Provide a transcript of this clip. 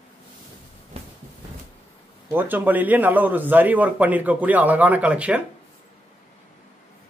போச்சம்பள்ளியிலேயே நல்ல ஒரு ஜரி ஒர்க் பண்ணியிருக்கக்கூடிய அழகான கலெக்ஷன்.